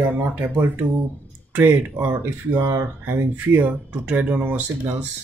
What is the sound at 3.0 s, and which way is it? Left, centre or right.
Speech, right.